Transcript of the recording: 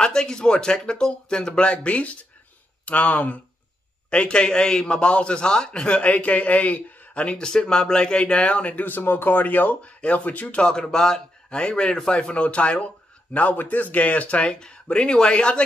I think he's more technical than the Black Beast. AKA my balls is hot. AKA I need to sit my black A down and do some more cardio. F what you talking about. I ain't ready to fight for no title. Not with this gas tank. But anyway, I think